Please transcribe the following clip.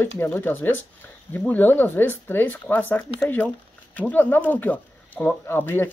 Meia-noite às vezes, debulhando às vezes 3, 4 sacos de feijão. Tudo na mão aqui, ó. Abri aqui.